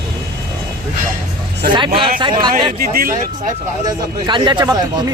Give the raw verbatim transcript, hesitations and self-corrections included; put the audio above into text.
आपले काम असणार. साहेब, साहेब, कांद्या- महायुतीतील साहेब, कांद्याचा प्रश्न कांद्याच्या बाबतीत तुम्ही.